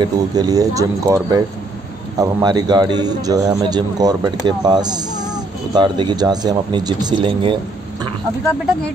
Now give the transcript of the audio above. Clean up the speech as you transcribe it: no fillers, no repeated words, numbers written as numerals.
Tour के लिए Jim Corbett. अब हमारी गाड़ी जो है हमें जिम कॉर्बेट के पास उतार देगी, जहाँ से हम अपनी जिप्सी लेंगे। अभी का बेटा।